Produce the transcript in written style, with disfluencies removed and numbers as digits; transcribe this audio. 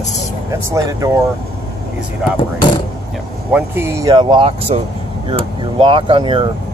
Insulated door, easy to operate. Yep. One key lock, so your lock on your